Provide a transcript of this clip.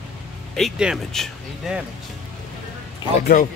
8 damage. 8 damage. Gotta go.